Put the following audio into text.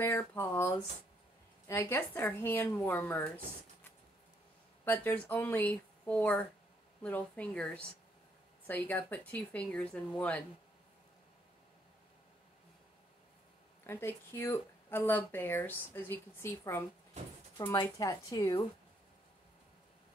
Bear paws, and I guess they're hand warmers, but there's only 4 little fingers, so you got to put 2 fingers in one. Aren't they cute? I love bears, as you can see from my tattoo.